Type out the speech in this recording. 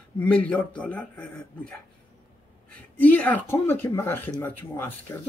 میلیارد دلار بوده. این ارقام که من خدمت شما عرض کردم.